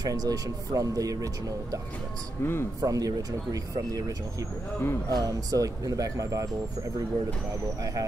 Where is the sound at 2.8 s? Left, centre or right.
Right.